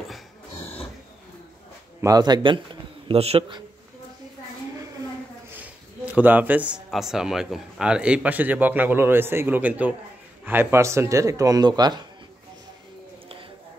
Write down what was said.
ভালো থাকবেন দর্শক, খুদা হাফেজ, আসসালামু আলাইকুম। আর এই পাশে যে বকনাগুলো রয়েছে এগুলো কিন্তু হাই পার্সেন্টের, একটু অন্ধকার।